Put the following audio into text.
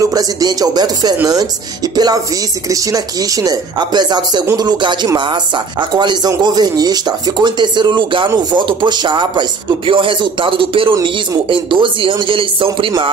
Presidente Alberto Fernandes e pela vice Cristina Kirchner. Apesar do segundo lugar de Massa, a coalizão governista ficou em terceiro lugar no voto por chapas, o pior resultado do peronismo em 12 anos de eleição primária.